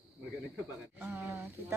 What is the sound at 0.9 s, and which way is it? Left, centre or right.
Speech, right.